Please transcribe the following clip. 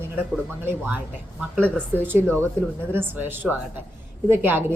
നിങ്ങളുടെ കുടുംബങ്ങളിൽ വാഴട്ടെ. മക്കൾ ക്രിസ്തുയേശു ലോകത്തിൽ ഉന്നതരും ശ്രേഷ്ഠമാകട്ടെ. ഇതൊക്കെ.